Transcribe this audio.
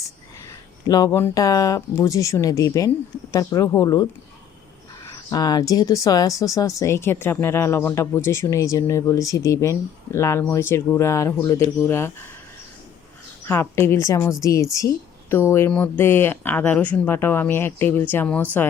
লবণটা বুঝে শুনে দিবেন। তারপরে হলুদ, আর যেহেতু সয়া সস আছে এই ক্ষেত্রে আপনারা লবণটা বুঝে শুনে এই জন্যই বলেছি দিবেন। লাল মরিচের গুঁড়া আর হলুদের গুঁড়া হাফ টেবিল চামচ দিয়েছি। তো এর মধ্যে আদা রসুন বাটাও আমি 1 টেবিল চামচ, সয়া।